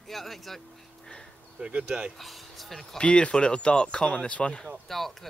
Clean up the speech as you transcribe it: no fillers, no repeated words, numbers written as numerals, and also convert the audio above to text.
Yeah, I think so. Been a good day. It's been a quite beautiful little dark common, this one. Dark.